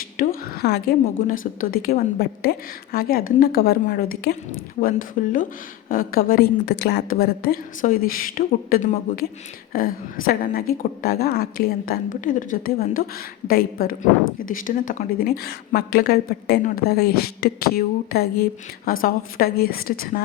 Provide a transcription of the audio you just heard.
ಇಷ್ಟು. ಹಾಗೆ ಮಗುನ ಸುತ್ತೋದಕ್ಕೆ ಒಂದು ಬಟ್ಟೆ, ಹಾಗೆ ಅದನ್ನು ಕವರ್ ಮಾಡೋದಕ್ಕೆ ಒಂದು ಫುಲ್ಲು ಕವರಿಂಗ್ದು ಕ್ಲಾತ್ ಬರುತ್ತೆ. ಸೊ ಇದಿಷ್ಟು ಹುಟ್ಟಿದ ಮಗುಗೆ ಸಡನ್ನಾಗಿ ಕೊಟ್ಟಾಗ ಹಾಕ್ಲಿ ಅಂತ ಅಂದ್ಬಿಟ್ಟು ಇದ್ರ ಜೊತೆ ಒಂದು ಡೈಪರು, ಇದಿಷ್ಟನ್ನು ತಗೊಂಡಿದ್ದೀನಿ. ಮಕ್ಳುಗಳ ಬಟ್ಟೆ ನೋಡಿದಾಗ ಎಷ್ಟು ಕ್ಯೂಟಾಗಿ, ಸಾಫ್ಟಾಗಿ, ಎಷ್ಟು ಚೆನ್ನಾಗಿ.